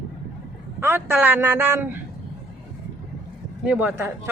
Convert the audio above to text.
เอาตลาดนาดาน นี่บ่ตะ